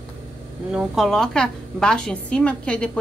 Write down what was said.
Não coloca embaixo em cima, porque aí depois